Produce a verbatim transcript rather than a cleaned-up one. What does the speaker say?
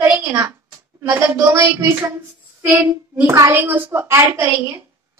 करेंगे ना, मतलब दोनों इक्वेशन से निकालेंगे, उसको ऐड करेंगे।